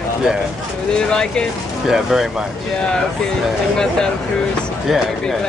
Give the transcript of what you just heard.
Yeah. So do you like it? Yeah, very much. Yeah, okay. Yeah. You met Tom Cruise. Yeah.